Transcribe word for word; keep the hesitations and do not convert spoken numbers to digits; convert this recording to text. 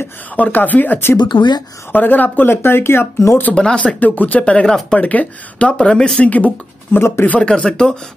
और काफी अच्छी बुक हुई है। और अगर आपको लगता है कि आप नोट्स बना सकते हो खुद से पैराग्राफ पढ़ के, तो आप रमेश सिंह की बुक मतलब प्रीफर कर सकते हो।